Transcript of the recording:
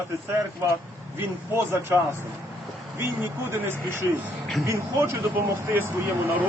Церква, він поза часом. Він нікуди не спішить. Він хоче допомогти своєму народу.